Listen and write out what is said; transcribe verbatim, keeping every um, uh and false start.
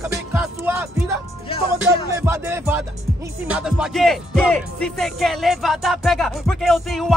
Acabei com a sua vida, tô mandando levada, elevada, em cima das batidas. Yeah, yeah, se cê quer levada, pega, porque eu tenho.